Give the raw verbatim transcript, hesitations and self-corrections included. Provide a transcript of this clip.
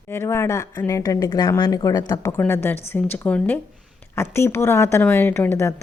ఎర్వాడ అనేటువంటి గ్రామాన్ని కూడా తప్పకుండా దర్శించుకోండి. అతి పురాతనమైనటువంటి దత్త.